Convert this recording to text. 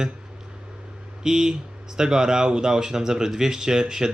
I z tego areału udało się nam zebrać 207